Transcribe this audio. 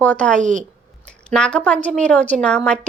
పోతాయి. నాగపంచమి రోజున మట్టి.